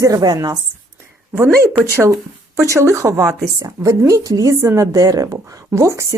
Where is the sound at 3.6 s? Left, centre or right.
Right.